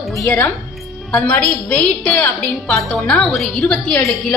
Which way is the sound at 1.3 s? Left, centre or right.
Left.